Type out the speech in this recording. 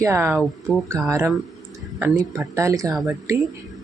ఆ ఉప్పు కారం అన్నీ పట్టాలి కాబట్టి.